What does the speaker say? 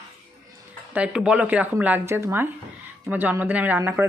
তা একটু বলো কীরকম লাগছে তোমায়, তোমার জন্মদিনে আমি রান্না করে।